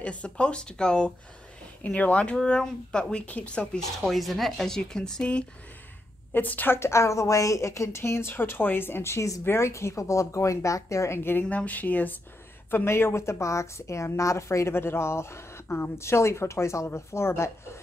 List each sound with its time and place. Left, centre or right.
0.0 s speech: centre
4.1 s speech: centre
6.3 s a woman's voice: left
11.4 s speech: left
12.7 s a woman's voice: left